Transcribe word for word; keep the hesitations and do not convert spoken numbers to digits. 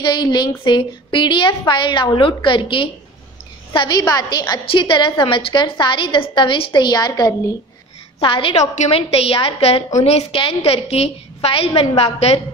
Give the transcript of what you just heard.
गई लिंक से P D F file download करके सभी बातें अच्छी तरह समझकर सारे दस्तावेज़ तैयार कर लें। सारे डॉक्यूमेंट तैयार कर उन्हें स्कैन करके फ़ाइल बनवाकर।